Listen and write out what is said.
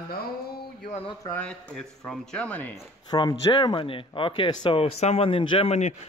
No, you are not right. It's from Germany. From Germany. Okay, so someone in Germany.